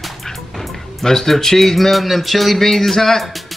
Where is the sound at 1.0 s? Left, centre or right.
Centre.